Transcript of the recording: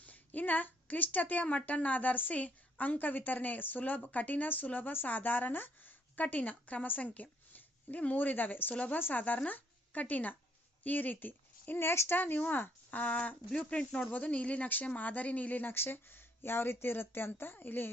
ಇನ್ನು ಕ್ಲಿಷ್ಟತೆಯ ಮಟ್ಟವನ್ನು ಆಧರಿಸಿ ಅಂಕ ವಿತರಣೆ ಸುಲಭ, ಕಠಿಣ, ಸುಲಭ, ಸಾಧಾರಣ, ಕಠಿಣ ಕ್ರಮ ಸಂಖ್ಯೆ ಇಲ್ಲಿ ಮೂರಿದ್ದಾವೆ, ಸುಲಭ, ಸಾಧಾರಣ, ಕಠಿಣ ಈ ರೀತಿ. ಇನ್ನು ನೆಕ್ಸ್ಟ್ ನೀವು ಬ್ಲೂ ಪ್ರಿಂಟ್ ನೋಡ್ಬೋದು, ನೀಲಿ ನಕ್ಷೆ, ಮಾದರಿ ನೀಲಿ ನಕ್ಷೆ ಯಾವ ರೀತಿ ಇರುತ್ತೆ ಅಂತ ಇಲ್ಲಿ.